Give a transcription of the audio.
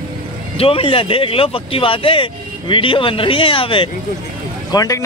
जो मिल जाए देख लो, पक्की बात है, वीडियो बन रही है यहाँ पे। कॉन्टेक्ट।